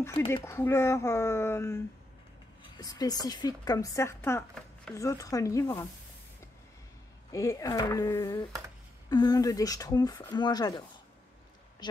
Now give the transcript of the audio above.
Plus des couleurs spécifiques comme certains autres livres. Et le monde des Schtroumpfs, moi j'adore.